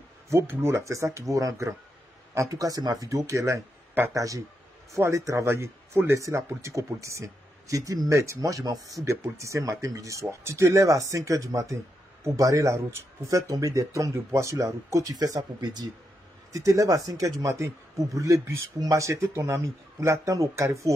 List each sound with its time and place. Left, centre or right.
0.3 s speech: right
6.1 s speech: right